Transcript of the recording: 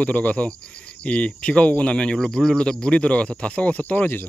들어가서 이 비가 오고 나면 여기로 물이 들어가서 다 썩어서 떨어지죠.